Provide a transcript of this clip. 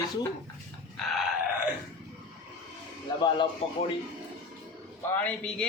શું લબાલબ પકોડી. પાણી પી.